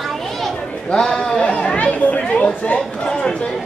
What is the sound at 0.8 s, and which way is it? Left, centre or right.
A man's voice, centre.